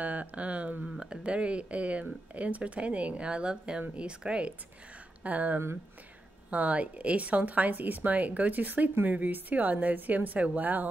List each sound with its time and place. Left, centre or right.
0.0 s a woman's voice: right